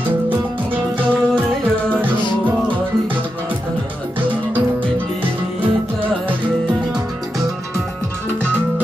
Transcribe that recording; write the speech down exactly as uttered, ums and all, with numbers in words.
Doonayaano adigaba daraada indhihii.